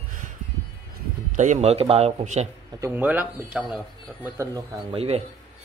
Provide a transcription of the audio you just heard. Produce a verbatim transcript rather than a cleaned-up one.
Tí em mở cái bao cho cùng xem. Nói chung mới lắm, bên trong này rất mới tinh luôn, hàng Mỹ về.